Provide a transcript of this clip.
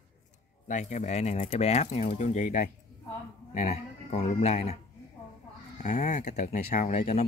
Đây cái bệ này là cái bệ áp nha cô chú anh chị, đây. Nè nè, còn lung lai nè. À, cái tược này sau để cho nó.